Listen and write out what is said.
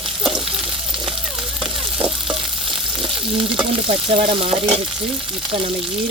இஞ்சி பூண்டு பச்சை வாடை மாறிடுச்சு. இப்போ நம்ம